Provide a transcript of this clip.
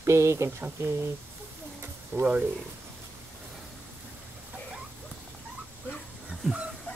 Big and chunky. Rolly.